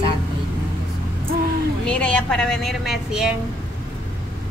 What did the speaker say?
Mire, ya para venirme 100.